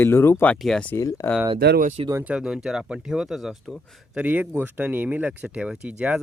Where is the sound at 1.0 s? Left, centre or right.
Left.